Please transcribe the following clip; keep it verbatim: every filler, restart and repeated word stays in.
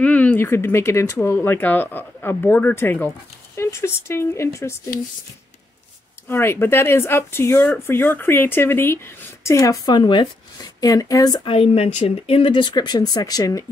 Mm, you could make it into a, like a, a border tangle. Interesting, interesting. All right, but that is up to your, for your creativity to have fun with. And as I mentioned in the description section,